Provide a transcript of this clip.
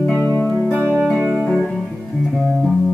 (no speech)